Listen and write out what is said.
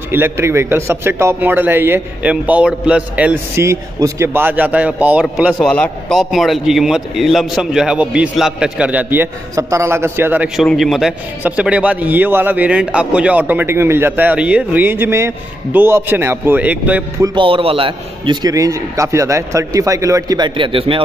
Electric vehicle सबसे top model है ये empowered plus LC। उसके बाद जाता है पावर प्लस वाला। टॉप मॉडल की कीमत लमसम जो है वो 20 लाख टच कर जाती है, 17,80,000 एक शोरूम कीमत है। सबसे बड़ी बात, ये वाला वेरिएंट आपको जो ऑटोमेटिक में मिल जाता है। और ये रेंज में दो ऑप्शन है आपको, एक तो ये फुल पावर वाला है जिसकी रेंज काफ़ी ज़्यादा है, 35 किलोवाट की बैटरी आती है उसमें।